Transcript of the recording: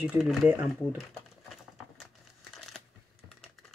Ajouter le lait en poudre.